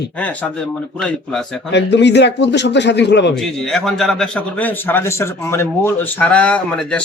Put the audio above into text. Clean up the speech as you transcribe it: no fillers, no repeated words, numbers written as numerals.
হ্যাঁ, 7 দিন মানে পুরাই খোলা আছে এখন। একদম ঈদের আগ পর্যন্ত সপ্তাহে 7 দিন খোলা পাবে। জি জি, এখন যারা ব্যবসা করবে সারা দেশের মানে মূল সারা মানে দেশ।